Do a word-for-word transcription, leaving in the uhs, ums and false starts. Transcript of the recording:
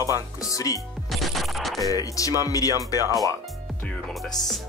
バンクスリー、えー、いちまんミリアンペアアワーというものです。